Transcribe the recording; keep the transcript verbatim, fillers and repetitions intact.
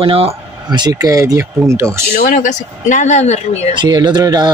Bueno, así que diez puntos. Y lo bueno que hace nada de ruido. Sí, el otro era.